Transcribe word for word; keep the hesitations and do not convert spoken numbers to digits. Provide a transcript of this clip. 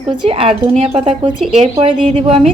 কুচি আর ধনিয়া পাতা কুচি। এরপরে দিয়ে দিব আমি।